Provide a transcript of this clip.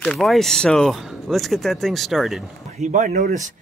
device, so let's get that thing started. You might notice